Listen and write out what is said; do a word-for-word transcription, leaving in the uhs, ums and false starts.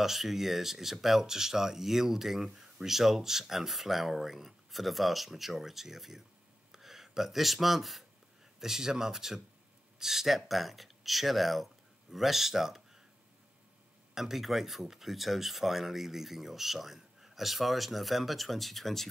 Last few years is about to start yielding results and flowering for the vast majority of you. But this month, this is a month to step back, chill out, rest up, and be grateful Pluto's finally leaving your sign. As far as November twenty twenty.